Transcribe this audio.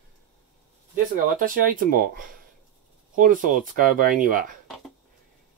ですが、私はいつもホールソーを使う場合には、